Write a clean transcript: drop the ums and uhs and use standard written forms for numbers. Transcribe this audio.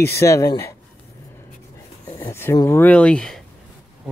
7. It's in really,